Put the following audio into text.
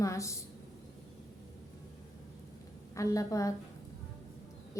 মাস। আল্লাহ পাক।